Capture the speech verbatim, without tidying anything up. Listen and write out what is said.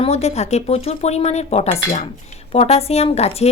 মধ্যে থাকে প্রচুর পরিমাণের পটাশিয়াম। পটাশিয়াম গাছের।